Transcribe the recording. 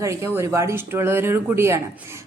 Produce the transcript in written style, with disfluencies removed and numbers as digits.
കഴിക്കാൻ ഒരുപാട് ഇഷ്ടമുള്ളവരും കൂടിയാണ്.